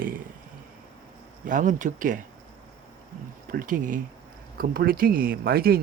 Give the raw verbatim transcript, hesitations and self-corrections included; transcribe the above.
양은 적게, 플레이팅이 금 플레이팅이 많이 되어.